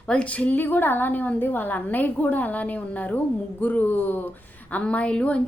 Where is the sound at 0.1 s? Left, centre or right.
Left.